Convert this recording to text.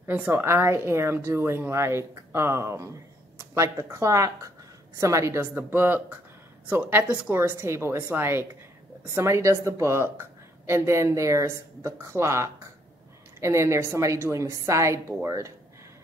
And so I am doing like the clock, somebody does the book. So at the scorer's table, it's like somebody does the book, and then there's the clock, and then there's somebody doing the sideboard.